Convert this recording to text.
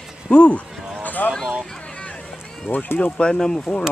Woo! Boy, she don't play number 4.